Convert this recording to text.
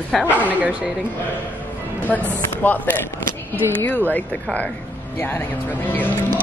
That wasn't negotiating. Let's swap it. Do you like the car? Yeah, I think it's really cute.